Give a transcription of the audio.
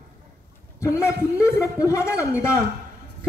정말 분노스럽고 화가 납니다.